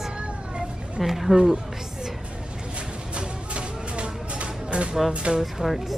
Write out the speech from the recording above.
And hoops. I love those hearts.